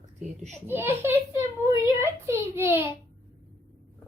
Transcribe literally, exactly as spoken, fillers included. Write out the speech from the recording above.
Diye düşünüyorum. Hepsi bu sizi.